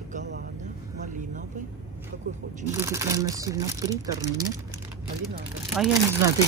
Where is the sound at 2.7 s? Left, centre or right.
Centre.